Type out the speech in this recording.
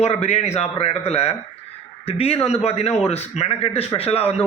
போகிற பிரியாணி சாப்பிட்ற இடத்துல திடீர்னு வந்து பார்த்தீங்கன்னா ஒரு மெனக்கெட்டு ஸ்பெஷலாக வந்து.